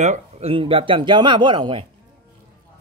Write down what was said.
แบบจ้ำแจ่วมาบ่เอาไง